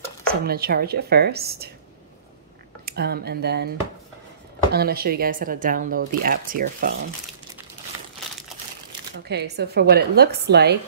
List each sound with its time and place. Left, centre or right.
0.3 s a woman's voice: right
2.8 s speech: right
4.7 s speech: right
9.3 s a woman's voice: right